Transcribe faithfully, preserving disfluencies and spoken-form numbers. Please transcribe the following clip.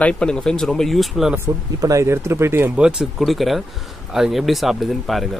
Try பண்ணுங்கள் friends, ரொம்ப யூஸ்ஃபுல்லான ஃபுட். இப்போ நான் இதை எடுத்துகிட்டு போயிட்டு என் பேர்ட்ஸுக்கு கொடுக்குறேன், அதுங்க எப்படி சாப்பிடுதுன்னு பாருங்கள்.